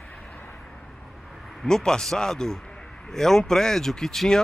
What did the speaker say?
No passado, era um prédio que tinha